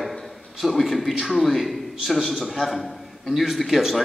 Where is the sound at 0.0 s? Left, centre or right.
Centre.